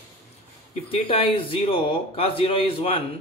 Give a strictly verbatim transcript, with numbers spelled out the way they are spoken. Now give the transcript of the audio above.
If theta is zero, cos zero is one.